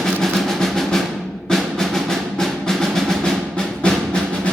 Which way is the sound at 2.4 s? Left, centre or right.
Centre.